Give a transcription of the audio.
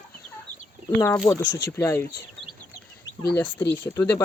На воду, що чіпляють біля стріхи. Туди.